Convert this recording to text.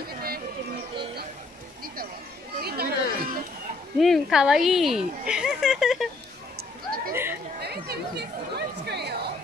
うん、かわいい。